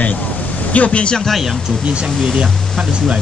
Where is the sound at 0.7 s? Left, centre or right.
Left.